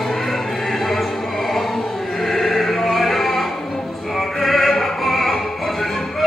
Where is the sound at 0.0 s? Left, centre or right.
Centre.